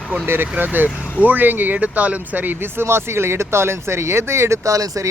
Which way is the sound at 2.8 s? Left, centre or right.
Right.